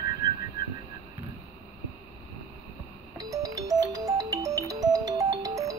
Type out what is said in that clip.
(no speech)